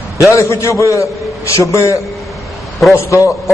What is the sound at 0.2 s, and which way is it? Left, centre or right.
A man's voice, left.